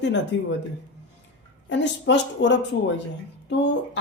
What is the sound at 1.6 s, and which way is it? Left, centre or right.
Speech, left.